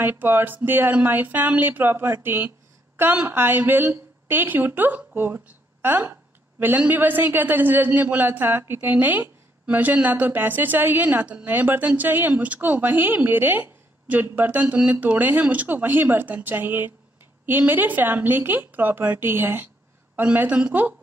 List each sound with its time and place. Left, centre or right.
0.0 s a man's voice: right